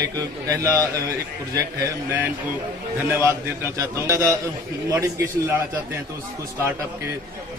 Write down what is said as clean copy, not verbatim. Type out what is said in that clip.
एक पहला एक प्रोजेक्ट है, मैं इनको धन्यवाद देना चाहता हूँ। ज़्यादा मॉडिफिकेशन लाना चाहते हैं तो उसको स्टार्टअप के।